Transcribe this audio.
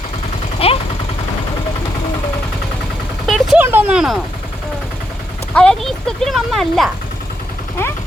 ഏ, പിടിച്ചു കൊണ്ടുവന്നാണോ? അതായത് നീ ഇഷ്ടത്തിന് വന്നല്ല. ഏ?